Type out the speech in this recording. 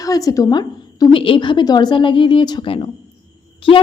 হয়েছে তোমার? তুমি এইভাবে দরজা লাগিয়ে দিয়েছো কেন? কি?